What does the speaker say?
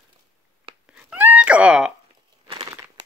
Nigga!